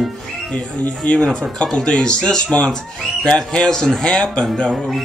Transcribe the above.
Even for a couple days this month, that hasn't happened.